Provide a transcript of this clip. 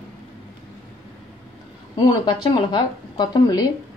3 பச்சை மிளகாய், கொத்தமல்லி.